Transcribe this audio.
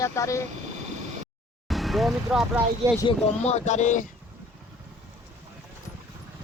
અત્યારે. જો મિત્રો, આપણે આવી ગયા છીએ ગામમાં અત્યારે.